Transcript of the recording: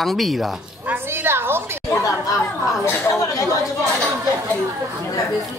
红米啦。是啦，红米啦，红。